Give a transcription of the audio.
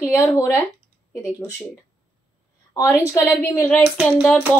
Clear हो रहा है। ये देख लो shade, orange colour भी मिल रहा है इसके अंदर।